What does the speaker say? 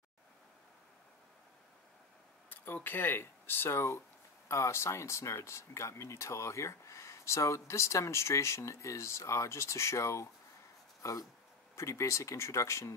Okay, so science nerds, got Minutillo here. So this demonstration is just to show a pretty basic introduction